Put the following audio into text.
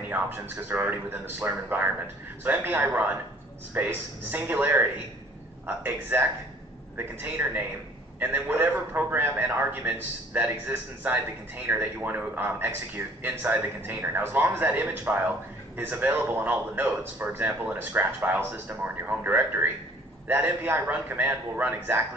Any options because they're already within the Slurm environment. So MPI run space singularity exec the container name, and then whatever program and arguments that exist inside the container that you want to execute inside the container. Now, as long as that image file is available on all the nodes, for example, in a Scratch file system or in your home directory, that MPI run command will run exactly.